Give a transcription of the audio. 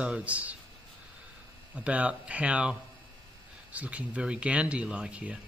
About how it's looking very Gandhi-like here.